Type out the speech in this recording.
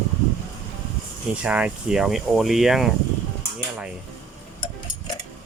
มีชาเขียว มีโอเลี้ยง นี่อะไร